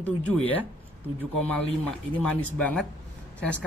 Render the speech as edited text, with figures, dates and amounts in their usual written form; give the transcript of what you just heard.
7 ya, 7,5. Ini manis banget. Saya